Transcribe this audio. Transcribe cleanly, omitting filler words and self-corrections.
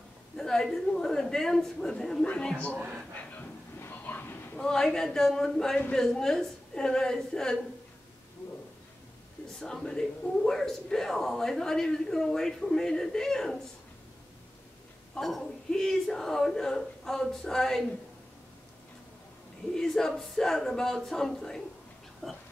That I didn't want to dance with him anymore. Well, I got done with my business and I said to somebody, "Well, where's Bill? I thought he was going to wait for me to dance." "Oh, he's outside. He's upset about something."